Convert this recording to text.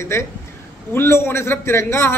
थे, उन लोगों ने सिर्फ तिरंगा।